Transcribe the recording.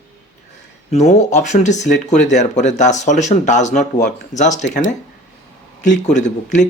No অপশনটি select করে দেওয়ার পরে the solution does not work, just এখানে ক্লিক করে দেবো। ক্লিক।